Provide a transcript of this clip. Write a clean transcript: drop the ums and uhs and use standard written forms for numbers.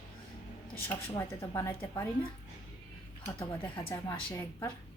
তো সব সময় তো বানাইতে পারি না, হয়তোবা দেখা যায় মাসে একবার।